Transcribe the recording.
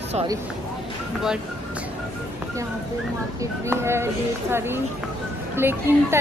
Sorry, but यहाँ पे market भी है ढेर सारी, लेकिन।